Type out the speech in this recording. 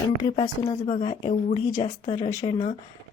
एंट्रीपासूनच बघा, एवढी जास्त रश आहे ना.